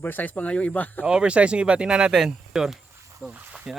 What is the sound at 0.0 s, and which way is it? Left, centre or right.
A man's voice, left.